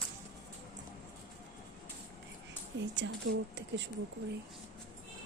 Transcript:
এই চাদর থেকে শুরু করে।